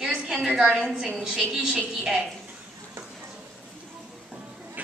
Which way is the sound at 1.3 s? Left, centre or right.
Centre.